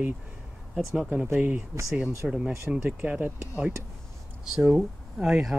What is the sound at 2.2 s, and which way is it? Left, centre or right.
Speech, centre.